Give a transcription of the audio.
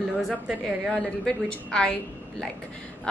Blurs up that area a little bit, which I like.